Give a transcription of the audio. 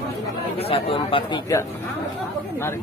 143.